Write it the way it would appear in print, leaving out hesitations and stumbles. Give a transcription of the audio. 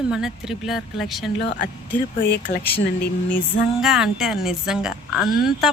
మన triple R కలెక్షన్లో అదిరిపోయే కలెక్షన్ అండి. నిజంగా అంటే నిజంగా అంత.